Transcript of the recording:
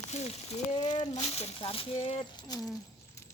ซื้อกินมันเป็นสารพิษ